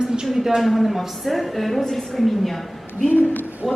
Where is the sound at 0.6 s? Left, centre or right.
Centre.